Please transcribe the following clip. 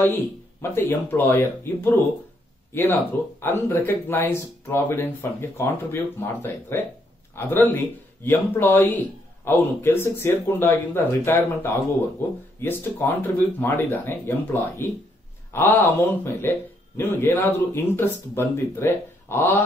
ಮತ್ತೆ ಎಂಪ್ಲಾಯರ್ ಇಬ್ಬರು ಏನಾದ್ರೂ ಅನ್ರೆಕಗ್ನೈಸ್ಡ್ ಪ್ರಾವಿಡೆಂಟ್ ಫಂಡ್ಗೆ ಕಾಂಟ್ರಿಬ್ಯೂಟ್ ಮಾಡ್ತಾ ಇದ್ರೆ, ಅದರಲ್ಲಿ ಎಂಪ್ಲಾಯಿ ಅವನು ಕೆಲಸಕ್ಕೆ ಸೇರ್ಕೊಂಡಾಗಿಂದ ರಿಟೈರ್ಮೆಂಟ್ ಆಗೋವರೆಗೂ ಎಷ್ಟು ಕಾಂಟ್ರಿಬ್ಯೂಟ್ ಮಾಡಿದಾನೆ ಎಂಪ್ಲಾಯಿ, ಆ ಅಮೌಂಟ್ ಮೇಲೆ ನಿಮಗೇನಾದ್ರೂ ಇಂಟ್ರೆಸ್ಟ್ ಬಂದಿದ್ರೆ ಆ.